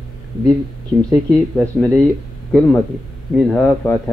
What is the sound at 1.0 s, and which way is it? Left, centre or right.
Speech, centre.